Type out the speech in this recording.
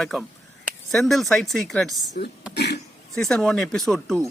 வணக்கம். Senthil site secrets season 1 episode 2.